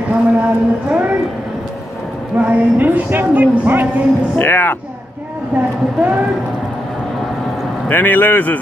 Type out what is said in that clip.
Coming out of the turn. Ryan Brewster moves back into second. Yeah. Jack Cav back to third. Then he loses.